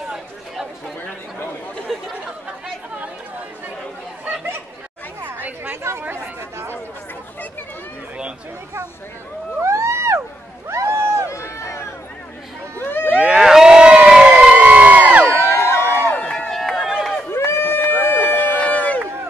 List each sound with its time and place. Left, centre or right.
1.9 s chatter: centre
5.2 s chatter: right
5.9 s chatter: right
9.6 s a sound: right
11.2 s run: left
13.1 s crowd: centre
14.4 s crowd: right
15.6 s a sound: left
16.2 s a sound: centre
17.3 s run: left